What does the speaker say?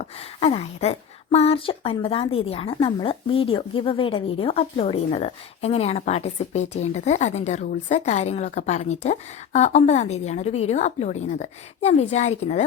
അതായത് മാർച്ച് 9-ാം തീയതിയാണ് നമ്മൾ ഗിവ് അവേയുടെ വീഡിയോ അപ്ലോഡ് ചെയ്യുന്നത്. എങ്ങനെയാണ് പാർട്ടിസിപ്പേറ്റ് ചെയ്യേണ്ടത്, അതിന്റെ റൂൾസ് കാര്യങ്ങളൊക്കെ പറഞ്ഞിട്ട് 9-ാം തീയതിയാണ് ഒരു വീഡിയോ അപ്ലോഡ് ചെയ്യുന്നത്. ഞാൻ വിചാരിക്കുന്നത്.